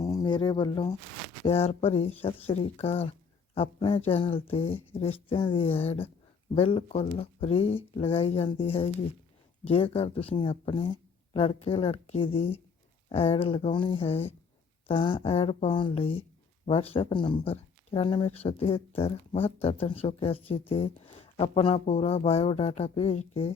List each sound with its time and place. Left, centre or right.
0.0 s speech: centre